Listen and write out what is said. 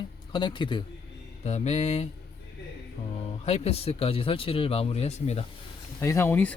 커넥티드, 그 다음에 하이패스까지 설치를 마무리했습니다. 자, 이상 오닉스.